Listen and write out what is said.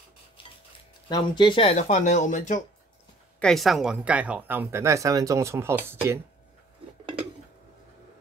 那我们接下来的话呢，我们就盖上碗盖哈，那我们等待3分钟的冲泡时间。